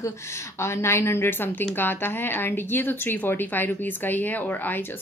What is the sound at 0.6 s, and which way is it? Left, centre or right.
A woman's voice, left.